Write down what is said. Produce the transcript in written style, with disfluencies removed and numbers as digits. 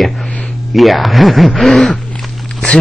Yeah.